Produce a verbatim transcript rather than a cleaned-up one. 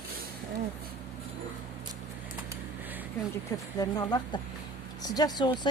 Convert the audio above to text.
Evet. Önce köpüklerini alak da. Sıcak su olsa.